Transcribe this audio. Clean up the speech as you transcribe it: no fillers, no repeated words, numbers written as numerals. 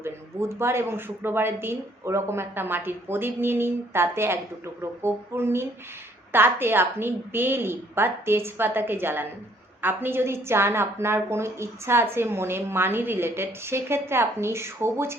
বুধবার এবং শুক্রবারের দিন ওরকম একটা মাটির প্রদীপ নিয়ে নিন, তাতে এক দু টুকরো কর্পূর নিন, তাতে আপনি বে লিফ বা তেজপাতাকে জ্বালান। আপনি যদি চান আপনার কোনো ইচ্ছা আছে মনে মানি রিলেটেড, সেক্ষেত্রে আপনি সবুজ